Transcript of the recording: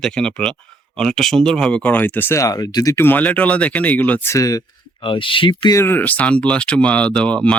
দেখেন আপনারা অনেকটা সুন্দরভাবে করা হইতেছে। আর যদি একটু ময়লা টয়লা দেখেন, এগুলো হচ্ছে শিপের সানব্লাস্ট দেওয়া।